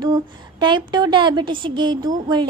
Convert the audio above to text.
Type 2 ಡಯಾಬಿಟಿಸ್ಗೆ ಇದು ಒಳ್ಳೆಯದು.